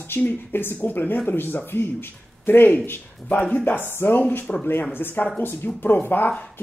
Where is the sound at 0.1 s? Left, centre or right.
Left.